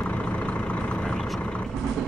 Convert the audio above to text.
Zdravíčko.